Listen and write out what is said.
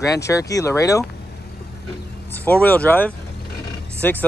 Grand Cherokee Laredo. It's four-wheel drive, 6.